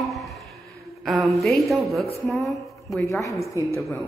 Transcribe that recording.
They don't look small. Well, y'all haven't seen the room.